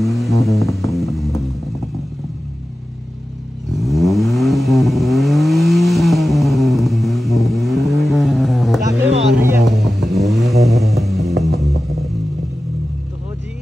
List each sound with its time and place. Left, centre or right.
0.0 s music: centre
3.7 s vehicle: centre
11.5 s vehicle: right